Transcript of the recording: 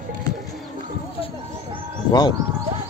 Вау.